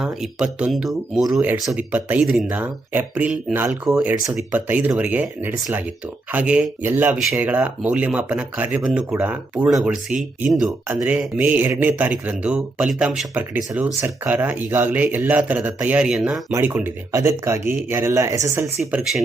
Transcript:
21-3-2025ರಿಂದ April 4, 2025ರವರೆಗೆ ನಡೆಸಲಾಗಿತ್ತು. ಹಾಗೆ ಎಲ್ಲಾ ವಿಷಯಗಳ ಮೌಲ್ಯಮಾಪನ ಕಾರ್ಯವನ್ನು ಕೂಡ ಪೂರ್ಣಗೊಳಿಸಿ ಇಂದು, ಅಂದ್ರೆ ಮೇ 2ನೇ ತಾರೀಕರಂದು ಫಲಿತಾಂಶ ಪ್ರಕಟಿಸಲು ಸರ್ಕಾರ ಈಗಾಗಲೇ ಎಲ್ಲಾ ತರದ ತಯಾರಿಯನ್ನ ಮಾಡಿಕೊಂಡಿದೆ. ಅದಕ್ಕಾಗಿ ಯಾರೆಲ್ಲ ಎಸ್ಎಸ್ಎಲ್ಸಿ ಪರೀಕ್ಷೆಯನ್ನು